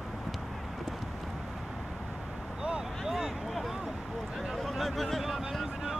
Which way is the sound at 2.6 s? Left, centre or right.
Centre.